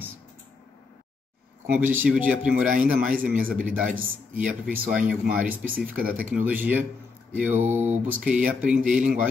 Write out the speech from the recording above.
Com o objetivo de aprimorar ainda mais as minhas habilidades e aperfeiçoar em alguma área específica da tecnologia, eu busquei aprender linguagens.